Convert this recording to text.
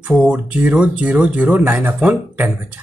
40009/10 बच्चा।